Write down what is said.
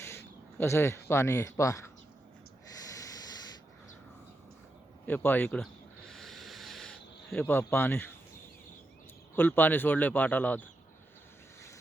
कसं आहे पाणी पा. हे पहा इकडं, हे पहा पाणी, फुल पाणी सोडले पाटाला आता.